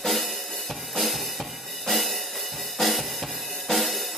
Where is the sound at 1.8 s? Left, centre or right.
Centre.